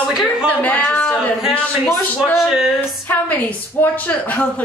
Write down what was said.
We did a whole them out and how many swatches. How many swatches?